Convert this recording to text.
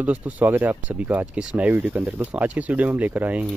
दोस्तों स्वागत है आप सभी का आज के इस नए वीडियो के अंदर। दोस्तों आज के इस वीडियो में हम लेकर आए हैं।